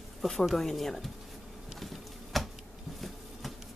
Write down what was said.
before going in the oven.